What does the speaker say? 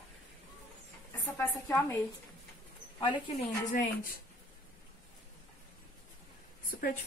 Essa peça aqui eu amei. Olha que lindo, gente. Super